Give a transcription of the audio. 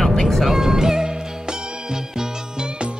Don't think so.